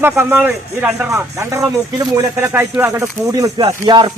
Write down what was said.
കന്നാണ് ഈ രണ്ടെണ്ണം. രണ്ടെണ്ണം മുക്കിലും മൂലക്കലൊക്കെ ആയിട്ട് അങ്ങോട്ട് കൂടി നിൽക്കുക. CRP.